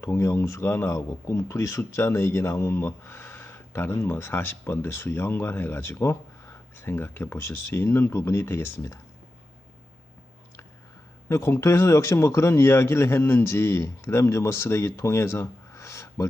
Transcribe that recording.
동형수가 나오고 꿈풀이 숫자 4개 나오면 뭐 다른 뭐 40번대 수 연관해 가지고 생각해 보실 수 있는 부분이 되겠습니다. 공터에서 역시 뭐 그런 이야기를 했는지, 그다음에 이제 뭐 쓰레기통에서 뭘